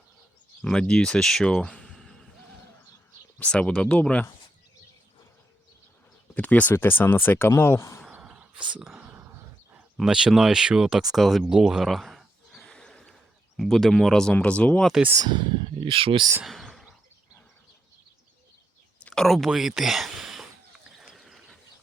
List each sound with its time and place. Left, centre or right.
0.6 s speech: centre
3.3 s speech: centre
6.3 s speech: centre; by 8.0 s left
8.2 s a sound: centre
8.7 s speech: centre
9.0 s a sound: right
10.0 s speech: centre
12.7 s horse: centre
13.6 s speech: centre
15.2 s speech: right
16.4 s a sound: centre
19.1 s speech: centre
21.0 s a sound: centre